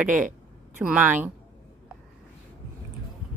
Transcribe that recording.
It to mine.